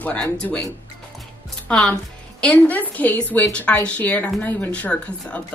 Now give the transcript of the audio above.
what I'm doing. In this case, which I shared, I'm not even sure because of the